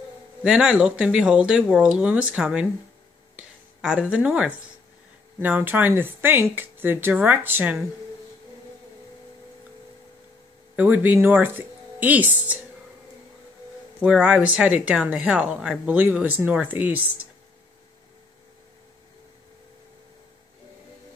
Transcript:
Then I looked, and behold, a whirlwind was coming out of the north. Now I'm trying to think the direction. It would be northeast where I was headed down the hill. I believe it was northeast.